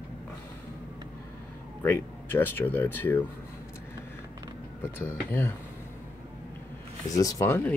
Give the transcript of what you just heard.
Great gesture there, too. But, yeah. Is this fun?